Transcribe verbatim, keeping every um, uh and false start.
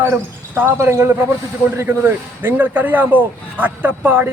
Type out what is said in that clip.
സ്ഥാപനങ്ങൾ പ്രവർത്തിച്ചു കൊണ്ടിരിക്കുന്നത്. നിങ്ങൾക്കറിയാമോ, അട്ടപ്പാടി?